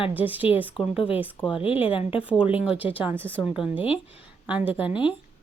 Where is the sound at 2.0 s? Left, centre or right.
Left.